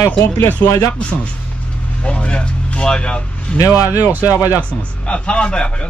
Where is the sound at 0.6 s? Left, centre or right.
Left.